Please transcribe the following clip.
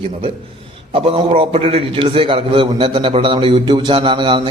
അപ്പോൾ നമുക്ക് പ്രോപ്പർട്ടിയുടെ ഡീറ്റെയിൽസിലേക്ക് കടക്കുന്നതിന് മുന്നേ തന്നെ ഇവിടെ നമ്മുടെ യൂട്യൂബ് ചാനലാണ് കാണുന്നത്.